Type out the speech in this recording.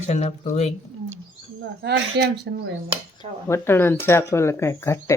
આપણું વહી બસ આ ટેન્શન હોય એમાં ખાવાનું. વટાણાનું શાક ઓલે કાંઈ ઘટે.